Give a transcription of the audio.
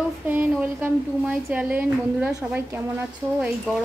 Friend, welcome to my channel. বন্ধুরা সবাই কেমন আছো? এই গরম।